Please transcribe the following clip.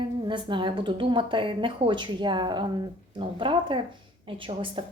Не знаю, буду думати, не хочу я, ну, брати чогось такого.